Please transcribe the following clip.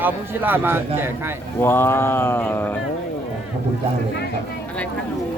เอาผู้ชิรามาแจกให้ ว้าว พระคุณเจ้าเลยนะครับ อะไรคะลุง